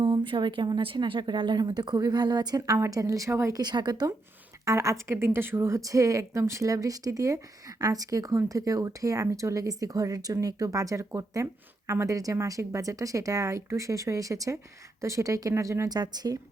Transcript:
সবাই কেমন আছেন? আশা করি আল্লাহর রহমতে খুবই ভালো আছেন। আমার চ্যানেলে সবাইকে স্বাগতম। আর আজকের দিনটা শুরু হচ্ছে একদম শিলাবৃষ্টি দিয়ে। আজকে ঘুম থেকে উঠে আমি চলে গেছি ঘরের জন্য একটু বাজার করতে। আমাদের যে মাসিক বাজারটা সেটা একটু শেষ হয়ে এসেছে, তো সেটাই কেনার জন্য যাচ্ছি।